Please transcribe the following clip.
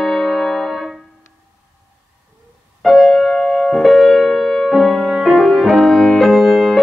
(no speech)